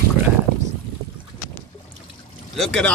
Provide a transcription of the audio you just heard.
Crabs. Look at